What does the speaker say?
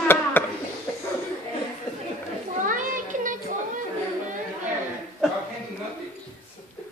Why can I go?